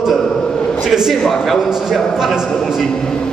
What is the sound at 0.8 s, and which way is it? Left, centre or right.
Speech, centre.